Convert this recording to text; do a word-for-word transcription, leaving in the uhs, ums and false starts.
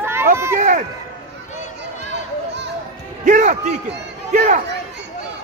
Up again. Get up, Deacon. Get up.